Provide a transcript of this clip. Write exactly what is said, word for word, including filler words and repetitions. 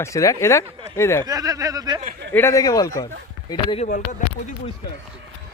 আসছে দেখ, এ দেখ, এই দেখ, এটা দেখে বল কর, এটা দেখে বল কর, দেখ প্রচুর পরিষ্কার আসছে।